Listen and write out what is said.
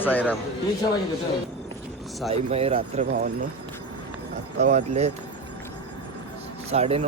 साईराम. साईमय रात्र भावांनो. आत्ता वाजले 9:30.